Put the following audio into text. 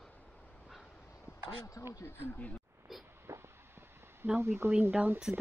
Now we're going down to the